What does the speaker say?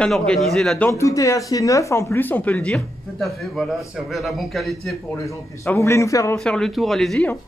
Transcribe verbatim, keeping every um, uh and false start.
Organisé là-dedans. Tout est assez neuf en plus, on peut le dire. Tout à fait, voilà, servir la bonne qualité pour les gens qui sont. Ah, vous voulez nous faire faire le tour, allez-y, hein.